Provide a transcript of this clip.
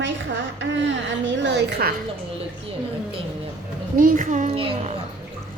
ไหมคะ อันนี้เลยค่ะ ลงลึกอยู่นะเก่งเนี่ย นี่ค่ะ แง่งว่ะ